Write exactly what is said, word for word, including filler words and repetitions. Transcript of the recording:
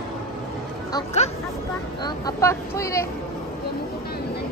아까? 아빠. 어, 아빠, トイレ。